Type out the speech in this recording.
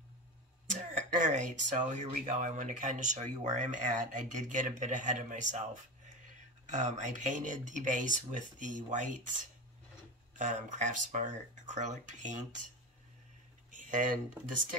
Alright, so here we go. I want to kind of show you where I'm at. I did get a bit ahead of myself. I painted the base with the white CraftSmart acrylic paint, and the sticker.